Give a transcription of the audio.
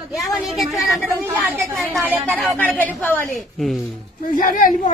ఏమో నీకు ఇష్టమైన అంటాడు, వాళ్ళకి ఇష్టమైన వాళ్ళు ఇస్తారు, ఒకళ్ళకి వెళ్ళిపోవాలి. చూశారు, వెళ్ళిపో.